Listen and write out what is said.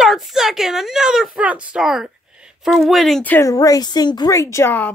Start second, another front start for Whittington Racing. Great job.